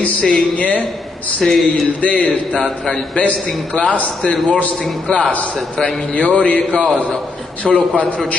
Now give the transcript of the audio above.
Insegne, se il delta tra il best in class e il worst in class, tra i migliori e coso, solo 4